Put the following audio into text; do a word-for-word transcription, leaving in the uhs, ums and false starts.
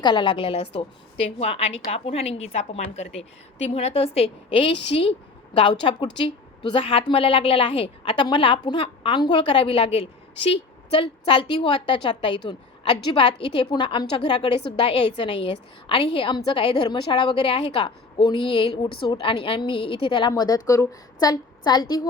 अनिकाला लागलेला असतो. तेव्हा अनिका पुन्हा निंगीचा अपमान करते. ती म्हणत असते, ए शी, गावछाप कुठची, तुझा हात मला लागलेला आहे, आता मला पुन्हा आंघोळ करावी लागेल. शी, चल चालती हो आत्ताच्या आत्ता इथून, अजिबात इथे पुन्हा आमच्या घराकडे सुद्धा यायचं नाही आहेस. आणि हे आमचं काय धर्मशाळा वगैरे आहे का, कोणी येईल उठसूट आणि आम्ही इथे त्याला मदत करू. चल चालती हो.